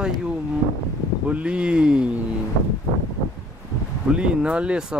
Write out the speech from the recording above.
Блин. Блин, на леса.